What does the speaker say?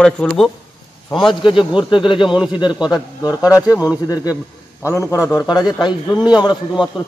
চলবো। সমাজকে যে গড়তে গেলে যে মনীষীদের কথা দরকার আছে, মনীষীদেরকে পালন করা দরকার আছে, তাই জন্যই আমরা শুধুমাত্র।